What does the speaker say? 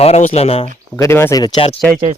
फवारा उचला ना गडी माणसं इथं 4 40 40.